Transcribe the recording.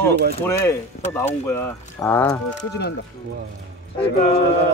고래에서 나온 거야. 아. 후진한다. 와.